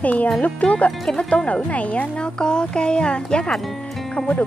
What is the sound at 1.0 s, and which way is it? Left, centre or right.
Speech, centre.